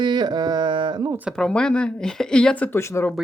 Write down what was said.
Ну, це про мене, і я це точно робила.